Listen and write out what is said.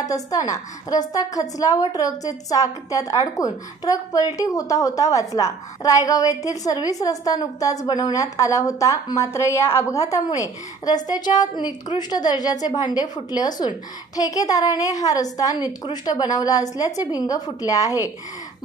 असताना रस्ता खचला व ट्रकचे चाक त्यात अडकून ट्रक पलटी होता होता वाचला. रायगाव येथील सर्व्हिस रस्ता नुकताच बनवण्यात आला होता. मात्र या अपघातामुळे रस्त्याच्या निकृष्ट दर्जाचे भांडे फुटले असून ठेकेदाराने हा रस्ता निकृष्ट बनवला असल्याचे भिंग फुटले आहे.